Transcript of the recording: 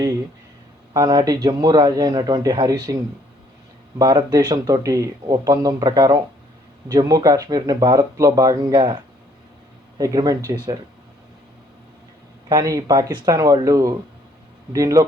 ఆనాటి జమ్మూ రాజు అయినటువంటి హరి సింగ్ భారతదేశంతో ఒప్పందం ప్రకారం జమ్మూ కాశ్మీర్ని భారత్లో భాగంగా అగ్రిమెంట్ చేశారు. కానీ పాకిస్తాన్ వాళ్ళు దీనిలో.